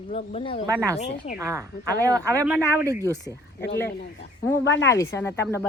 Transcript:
Blog બનાવે. બનાવશે. હા, હવે મને આવડી ગયું છે એટલે હું બનાવીશ અને તમને.